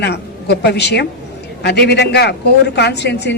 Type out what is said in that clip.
గొప్ప విషయం. అదేవిధంగా కోవూరు కాన్స్టిట్యున్సీ.